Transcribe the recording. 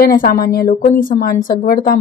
જેને સામાન્ય લોકોની સમાન સગવડતા.